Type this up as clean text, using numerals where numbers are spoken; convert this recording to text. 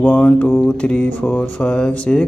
1 2 3 4 5 6।